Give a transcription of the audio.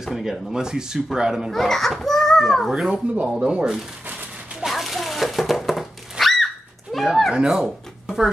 Gonna get him unless he's super adamant about it. Yeah, we're gonna open the ball. Don't worry. Yeah, I know. The first.